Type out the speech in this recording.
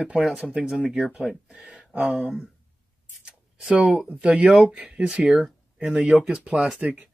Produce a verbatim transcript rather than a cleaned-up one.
Point out some things on the gear plate. Um, so the yoke is here, and the yoke is plastic.